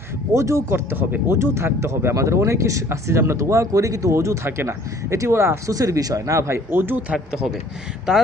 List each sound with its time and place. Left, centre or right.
0.3 s speech: right
5.7 s speech: right
6.7 s speech: right
7.1 s speech: centre